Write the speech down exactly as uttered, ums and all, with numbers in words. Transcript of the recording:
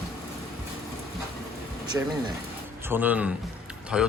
재밌네. 저는 다이어트.